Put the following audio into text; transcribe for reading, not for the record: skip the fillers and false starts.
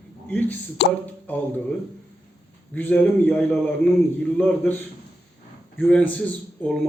İlk start aldığı güzelim yaylalarının yıllardır güvensiz olması.